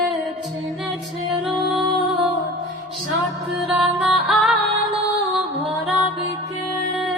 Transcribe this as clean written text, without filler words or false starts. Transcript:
চিনেছে রোদ, সাত রাঙা আলো ভরা বিকেল।